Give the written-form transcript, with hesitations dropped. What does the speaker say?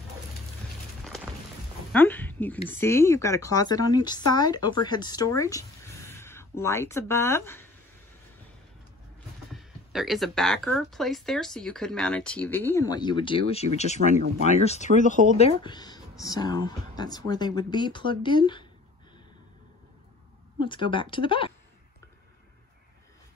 You can see you've got a closet on each side, overhead storage, lights above. There is a backer place there, so you could mount a TV, and what you would do is you would just run your wires through the hole there. So that's where they would be plugged in. Let's go back to the back.